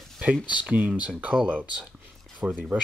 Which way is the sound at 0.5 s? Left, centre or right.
Right.